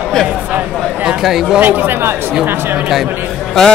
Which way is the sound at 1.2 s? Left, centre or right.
Centre.